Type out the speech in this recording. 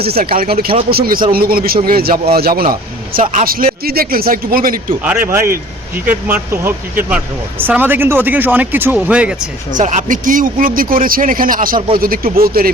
Sir, কালকে আমরা খেলা প্রসঙ্গে স্যার অন্য কোনো বিষয়ে যাব না স্যার। আসলে কি দেখলেন স্যার, একটু বলবেন একটু? আরে ভাই, ক্রিকেট মাঠ তো হোক, ক্রিকেট মাঠের মতো। স্যার, আমাদের কিন্তু অধিকাংশ অনেক কিছু হয়ে গেছে। স্যার, আপনি কি উপলব্ধি করেছেন এখানে আসার পর, যদি একটু বলতেন এই।